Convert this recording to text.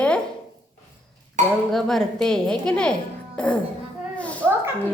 रंग भरते, है की नाही?